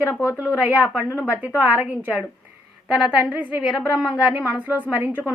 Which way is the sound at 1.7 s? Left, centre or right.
Right.